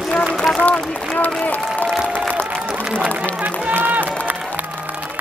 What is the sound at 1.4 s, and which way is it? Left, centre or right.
Speech, left.